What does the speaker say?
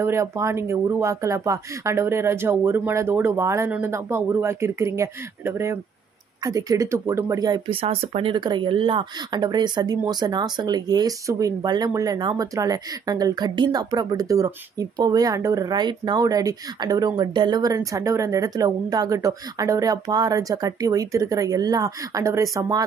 ஆண்டவரே அப்பா நீங்கள் உருவாக்கலப்பா. ஆண்டவரே ராஜா, ஒரு மனதோடு வாழணும்னு தான்ப்பா உருவாக்கி இருக்கிறீங்க. ஆண்டவரே, அதை கெடுத்து போடும்படியாய் பிசாசு பண்ணியிருக்கிற எல்லா ஆண்டவரே சதிமோச நாசங்களை இயேசுவின் வல்லமுள்ள நாமத்தினால நாங்கள் கடிந்து அப்புறப்படுத்துகிறோம். இப்போவே ஆண்டவர் right now daddy ஆண்டவரே உங்கள் டெலிவரன்ஸ் ஆண்டவர் அந்த இடத்துல உண்டாகட்டும். ஆண்டவரே அப்பா ராஜா, கட்டி வைத்திருக்கிற எல்லா ஆண்டவரே.